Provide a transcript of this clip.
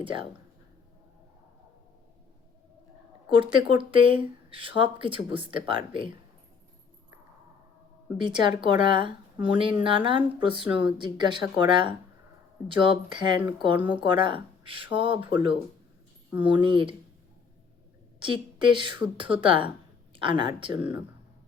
যাও। করতে করতে সব কিছু বুঝতে পারবে। বিচার করা, মনের নানান প্রশ্ন জিজ্ঞাসা করা, জপ ধ্যান কর্ম করা, সব হলো মনের চিত্তের শুদ্ধতা আনার জন্য।